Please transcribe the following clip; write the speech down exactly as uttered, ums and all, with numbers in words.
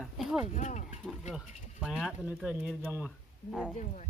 ᱦᱳᱭ᱾ ᱯᱟᱭᱟᱜ ᱱᱤᱛᱚᱜ ᱧᱤᱨ ᱡᱚᱝ ᱢᱟ᱾ ᱦᱳᱭ᱾